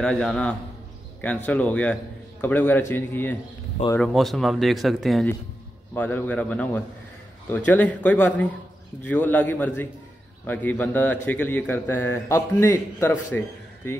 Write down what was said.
मेरा जाना कैंसिल हो गया है। कपड़े वगैरह चेंज किए हैं और मौसम आप देख सकते हैं जी, बादल वगैरह बना हुआ है। तो चले कोई बात नहीं, जो अल्लाह की मर्ज़ी, बाकी बंदा अच्छे के लिए करता है अपने तरफ से, ठीक।